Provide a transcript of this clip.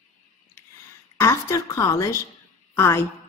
After college, I